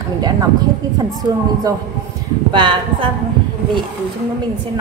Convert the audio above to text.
Mình đã lọc hết cái phần xương đi rồi. Và cái gia vị thì chúng mình sẽ.